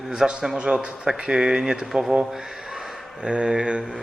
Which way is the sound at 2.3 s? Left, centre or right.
Centre.